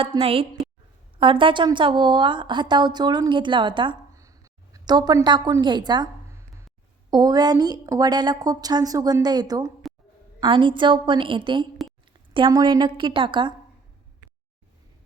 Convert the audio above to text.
नाहीत. अर्धा चमचा ओवा हातावर चोळून घेतला होता, तो पण टाकून घ्यायचा. ओव्यानी वड्याला खूप छान सुगंध येतो आणि चव पण येते, त्यामुळे नक्की टाका.